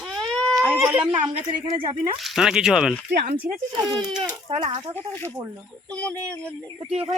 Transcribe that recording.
আমি বললাম না আম গাছের এখানে যাবি না। না না, কিছু হবে না। তুই আম ছিঁড়েছিস নাকি? তাহলে আঠা কোথা থেকে পড়লো? তো তুই ওখানে।